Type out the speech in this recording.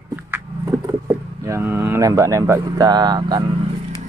Yang nembak-nembak kita akan.